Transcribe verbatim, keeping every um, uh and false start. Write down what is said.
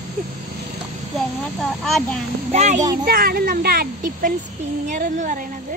ഇതാണ് നമ്മുടെ അടിപ്പൻ സ്പിന്നർ എന്ന് പറയുന്നത്.